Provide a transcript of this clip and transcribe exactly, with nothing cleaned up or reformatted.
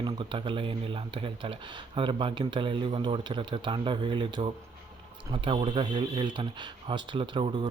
ಗೊತ್ತಾಗಲ್ಲ, ಏನಿಲ್ಲ ಅಂತ ಹೇಳ್ತಾಳೆ. ಆದರೆ ಭಾಗ್ಯನ ತಲೆಯಲ್ಲಿ ಒಂದು ಓಡ್ತಿರುತ್ತೆ, ತಾಂಡವ್ ಹೇಳಿದ್ದು ಮತ್ತು ಆ ಹುಡುಗ ಹೇಳಿ ಹೇಳ್ತಾನೆ ಹಾಸ್ಟೆಲ್ ಹತ್ರ ಹುಡುಗರು.